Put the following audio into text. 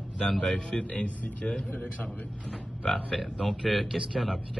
Dan Biofit ainsi que Félix André. Parfait. Donc, qu'est-ce qu'une application?